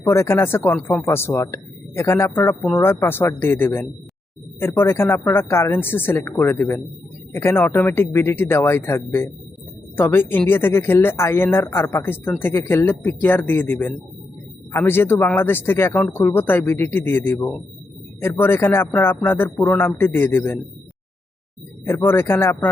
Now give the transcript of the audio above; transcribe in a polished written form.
এরপর এখানে আছে কনফার্ম পাসওয়ার্ড, এখানে আপনারা পুনরায় পাসওয়ার্ড দিয়ে দেবেন। এরপর এখানে আপনারা কারেন্সি সিলেক্ট করে দেবেন। এখানে অটোমেটিক বিডিটি দেওয়াই থাকবে। তবে ইন্ডিয়া থেকে খেললে আইএনআর আর পাকিস্তান থেকে খেললে পিকেআর দিয়ে দিবেন। আমি যেহেতু বাংলাদেশ থেকে অ্যাকাউন্ট খুলবো, তাই বিডিটি দিয়ে দিব। এরপর এখানে আপনারা আপনাদের পুরো নামটি দিয়ে দেবেন। এরপর এখানে আপনারা